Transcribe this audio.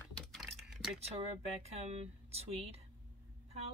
Victoria Beckham Tweed palette.